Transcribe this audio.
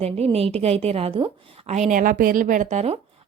నీట్గా అయితే రాదు. ఆయన ఎలా పేర్లు పెడతారో.